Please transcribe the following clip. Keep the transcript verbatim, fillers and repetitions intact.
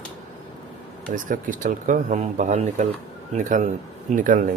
और इसका क्रिस्टल का हम बाहर निकल निकल निकाल लेंगे।